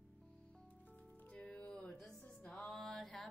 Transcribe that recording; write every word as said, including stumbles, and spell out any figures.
Dude, this is not happening.